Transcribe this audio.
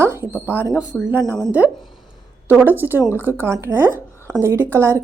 இப்போ பாருங்கள், ஃபுல்லாக நான் வந்து தொடச்சிட்டு உங்களுக்கு காட்டுறேன். அந்த இடுக்கெல்லாம்.